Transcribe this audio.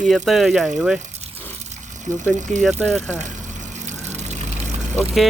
Creator ใหญ่เว้ย หนูเป็น creator ค่ะ โอเค